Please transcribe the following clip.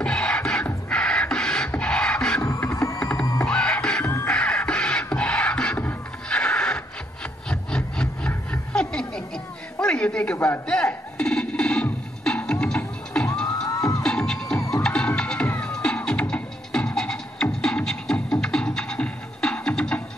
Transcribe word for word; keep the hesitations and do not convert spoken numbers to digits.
What do you think about that?